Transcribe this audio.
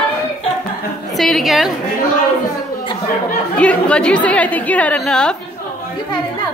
Say it again. What'd you say? I think you had enough. You've had enough.